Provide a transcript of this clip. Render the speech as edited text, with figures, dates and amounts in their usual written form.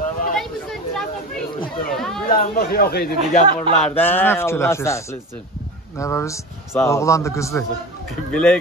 Bir damlıq yox idi bir buralarda. Siz nə Allah fikirləşirsiniz? saxlasın. Nəvəviz Sağ ol. oğlandır, qızdır? Bilək.